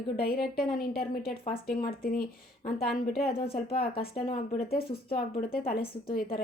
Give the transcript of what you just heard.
ಡೈರೆಕ್ಟೇ ನಾನು intermediate fasting ಮಾಡ್ತೀನಿ ಅಂತ ಅಂದ್ಬಿಟ್ರೆ ಅದೊಂದು ಸ್ವಲ್ಪ ಕಷ್ಟನೂ ಆಗಿಬಿಡುತ್ತೆ, ಸುಸ್ತು ಆಗಿಬಿಡುತ್ತೆ, ತಲೆ ಸುತ್ತು ಈ ಥರ.